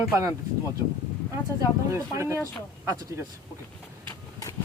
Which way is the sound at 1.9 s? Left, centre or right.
Right.